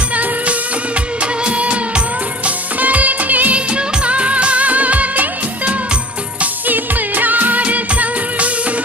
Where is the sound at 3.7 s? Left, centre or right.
Centre.